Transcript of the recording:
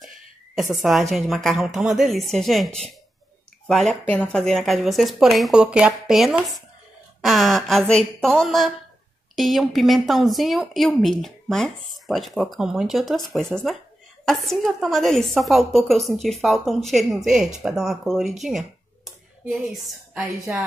Essa saladinha de macarrão tá uma delícia, gente. Vale a pena fazer na casa de vocês. Porém, eu coloquei apenas a azeitona e um pimentãozinho e o milho. Mas pode colocar um monte de outras coisas, né? Assim já tá uma delícia. Só faltou que eu senti falta um cheirinho verde pra dar uma coloridinha. E é isso. Aí já.